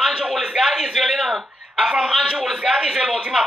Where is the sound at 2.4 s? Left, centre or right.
Centre.